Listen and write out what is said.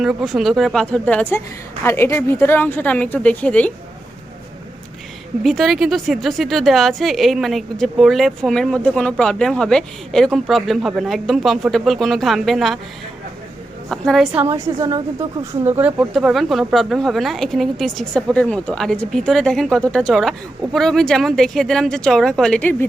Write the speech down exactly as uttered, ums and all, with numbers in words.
উপর সুন্দর করে পাথর দেওয়া আছে। আর এটার ভিতরের অংশটা আমি একটু দেখিয়ে দিই। ভিতরে কিন্তু ছিদ্র ছিদ্র দেওয়া আছে, এই মানে যে পড়লে ফোমের মধ্যে কোনো প্রবলেম হবে এরকম প্রবলেম হবে না, একদম কমফোর্টেবল, কোনো ঘামবে না। আপনারা এই সামার সিজনেও কিন্তু খুব সুন্দর করে পরতে পারবেন, কোনো প্রবলেম হবে না। এখানে কিন্তু স্টিক সাপোর্টের মতো। আর এই যে ভিতরে দেখেন কতটা চওড়া, উপরেও আমি যেমন দেখিয়ে দিলাম যে চওড়া কোয়ালিটির।